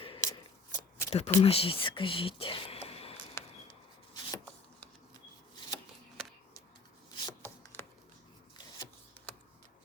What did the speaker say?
Допоможіть, скажіть.